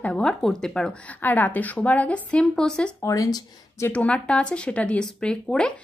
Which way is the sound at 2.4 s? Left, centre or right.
Centre.